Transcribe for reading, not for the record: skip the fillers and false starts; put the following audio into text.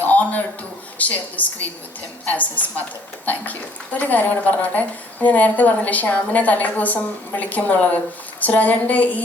Honored to share the screen with him as his mother. Thank you. ഒരു കാര്യം കൂടെ പറഞ്ഞോട്ടെ. ഞാൻ നേരത്തെ പറഞ്ഞില്ലേ ശ്യാമിനെ തലേ ദിവസം വിളിക്കും എന്നുള്ളത്. സുരാജേട്ടന്റെ ഈ